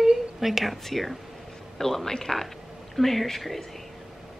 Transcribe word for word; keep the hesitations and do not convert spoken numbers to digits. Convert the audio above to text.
My cat's here. I love my cat. My hair's crazy.